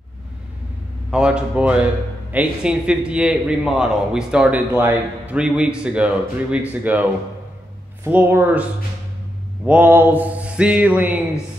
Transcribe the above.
Holla at your boy, 1858 remodel. We started like 3 weeks ago. 3 weeks ago. Floors, walls, ceilings.